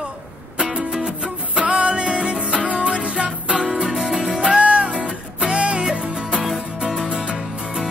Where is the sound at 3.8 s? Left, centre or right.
Centre.